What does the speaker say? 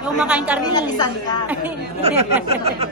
Yung makain karne. Pinatisan ka.